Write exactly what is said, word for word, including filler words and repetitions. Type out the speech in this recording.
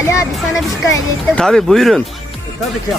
Ali abi, sana bir şikayette Tabi buyurun. Tabii ki.